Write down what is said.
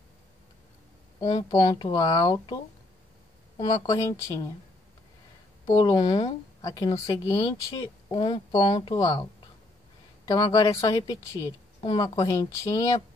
Um ponto alto, uma correntinha. Pulo um, aqui no seguinte, um ponto alto. Então, agora é só repetir uma correntinha.